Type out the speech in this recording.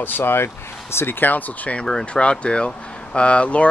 Outside the City Council chamber in Troutdale. Laura,